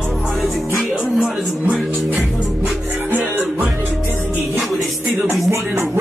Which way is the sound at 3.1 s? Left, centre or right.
Right.